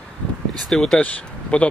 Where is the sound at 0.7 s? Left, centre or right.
Centre.